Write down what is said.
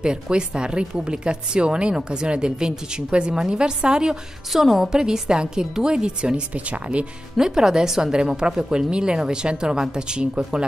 Per questa ripubblicazione, in occasione del 25° anniversario, sono previste anche due edizioni speciali. Noi però adesso andremo proprio a quel 1995 con la